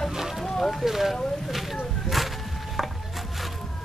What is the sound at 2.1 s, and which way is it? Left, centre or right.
Wood, centre.